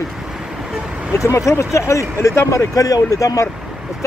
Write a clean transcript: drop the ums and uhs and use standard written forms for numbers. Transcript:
مش المشروب السحري اللي دمر الكلية واللي دمر.